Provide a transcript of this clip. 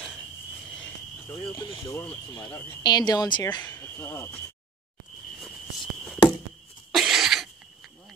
Can we open this door and let some light out here? And Dylan's here. What's up?